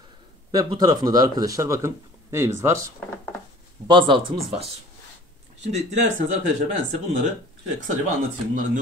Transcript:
Ve bu tarafında da arkadaşlar bakın neyimiz var? Bazaltımız var. Şimdi dilerseniz arkadaşlar ben size bunları şöyle kısaca bir anlatayım. Bunların ne